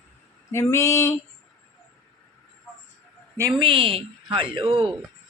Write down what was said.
Nemmi, Nemmi, hello.